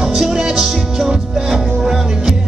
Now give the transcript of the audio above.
Till that shit comes back around again.